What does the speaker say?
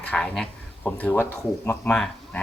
ขายนะผมถือว่าถูกมากๆนะ